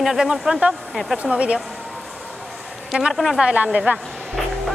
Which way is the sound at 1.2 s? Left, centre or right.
Right.